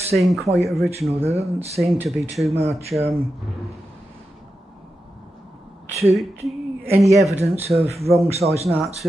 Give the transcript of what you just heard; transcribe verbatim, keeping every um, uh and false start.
Seem quite original. There doesn't seem to be too much um, to any evidence of wrong size nuts.